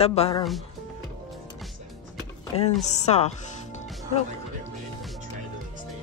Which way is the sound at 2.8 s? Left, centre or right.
Centre.